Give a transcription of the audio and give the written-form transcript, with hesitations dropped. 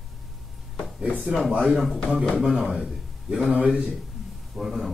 X랑 Y랑 곱한 게 얼마 나와야 돼? 얘가 나와야 되지? 얼마 나와?